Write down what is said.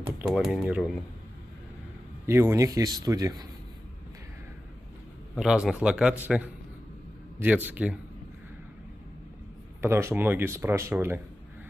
Будто ламинированы. И у них есть студии разных локаций, детские. Потому что многие спрашивали.